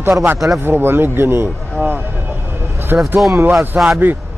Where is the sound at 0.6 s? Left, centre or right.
Right.